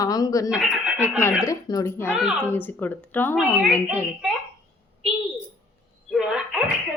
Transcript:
ರಾಂಗನ್ನು click ಮಾಡಿದ್ರೆ ನೋಡಿ ಯಾವ ರೀತಿ ಮ್ಯೂಸಿಕ್ ಕೊಡುತ್ತೆ. ರಾಂಗ್ ಅಂತ ಹೇಳುತ್ತೆ.